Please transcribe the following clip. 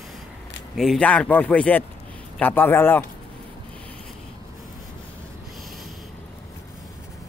Nge uhdahn poahsoan sa pafelo.